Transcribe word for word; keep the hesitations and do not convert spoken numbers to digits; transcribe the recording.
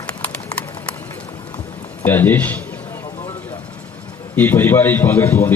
രാജേഷ് ഈ പരിപാടിയിൽ പങ്കെടുത്തുകൊണ്ട്.